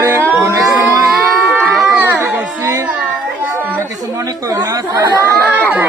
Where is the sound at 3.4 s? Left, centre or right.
Right.